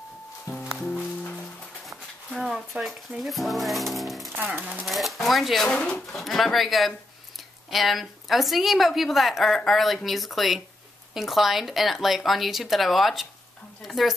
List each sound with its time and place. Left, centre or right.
0.7 s music: left
1.9 s speech: centre
4.6 s speech: right
4.8 s a woman's voice: centre
5.7 s a woman's voice: centre